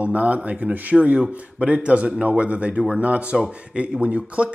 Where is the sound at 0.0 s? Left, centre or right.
Right.